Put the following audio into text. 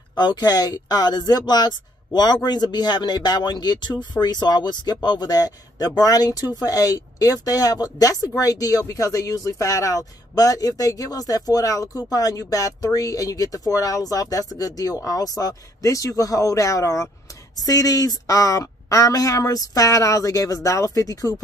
Okay, the Ziplocs, Walgreens will be having a buy one, get two free, so I will skip over that. The Browning 2 for $8. If they have that's a great deal because they're usually $5. But if they give us that $4 coupon, you buy three and you get the $4 off. That's a good deal also. This you can hold out on. See these Arm & Hammers, $5. They gave us $1.50 coupon.